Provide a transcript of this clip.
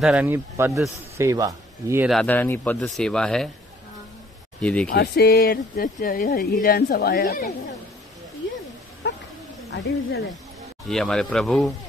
राधा रानी पद सेवा, ये राधा रानी पद सेवा है। ये देखिए, और शेर, हिरन सब आया। ये हमारे प्रभु।